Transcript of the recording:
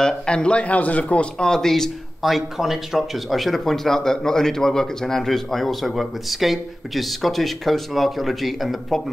And lighthouses, of course, are these iconic structures. I should have pointed out that not only do I work at St Andrews, I also work with SCAPE, which is Scottish Coastal Archaeology and the Problem